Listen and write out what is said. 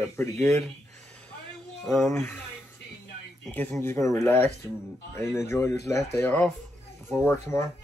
Pretty good. I guess I'm just gonna relax and enjoy this last day off before work tomorrow.